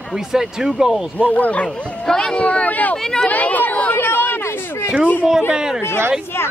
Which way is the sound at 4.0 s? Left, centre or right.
Left.